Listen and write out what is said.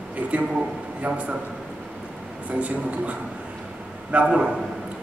El tiempo ya me está diciendo que me apuro.